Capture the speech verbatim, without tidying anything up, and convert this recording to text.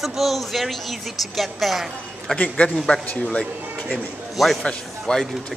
Very easy to get there. Again, getting back to you, like Kemi, why fashion? Why do you take